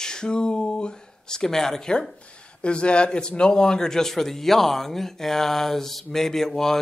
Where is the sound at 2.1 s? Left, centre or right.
Left.